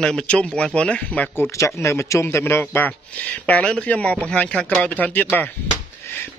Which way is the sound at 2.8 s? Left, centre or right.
Left.